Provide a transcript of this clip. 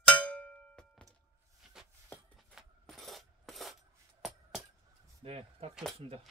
네, 딱 좋습니다.